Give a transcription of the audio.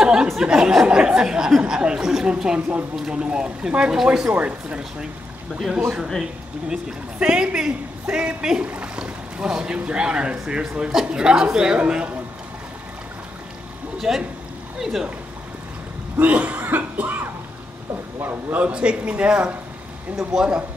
Your boy shorts. Right, the swim trunks was going to water. My boy shorts. They're going to shrink. They're going to shrink. We can at least get him out. Save me! Save me! Well, you drowner. Okay, seriously? There ain't no saving that one. Come on, Jay. What are you doing? Water. Oh, take me now. In the water.